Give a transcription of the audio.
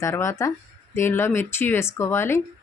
తర్వాత దీనిలో మిర్చి వేసుకోవాలి.